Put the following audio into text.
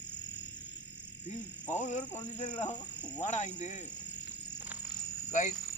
Power வேறு குறைஞ்சிட்டே இருக்குடா. வாடா இங்கிட்டு. கைஸ்.